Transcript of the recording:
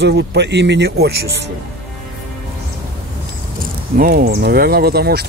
Зовут по имени-отчеству? Ну, наверное, потому что.